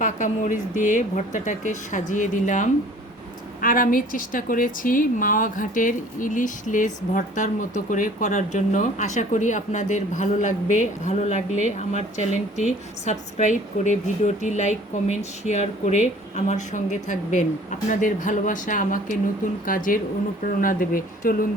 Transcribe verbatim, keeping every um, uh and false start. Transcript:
পাকা মরিচ দিয়ে ভর্তাটাকে সাজিয়ে দিলাম। আর আমি চেষ্টা করেছি মাওয়াঘাটের ইলিশ লেজ ভর্তার মতো করে করার জন্য। আশা করি আপনাদের ভালো লাগবে। ভালো লাগলে আমার চ্যানেলটি সাবস্ক্রাইব করে ভিডিওটি like, comment, share করে আমার সঙ্গে থাকবেন। আপনাদের ভালোবাসা আমাকে নতুন কাজের অনুপ্রেরণা দেবে। চলুন।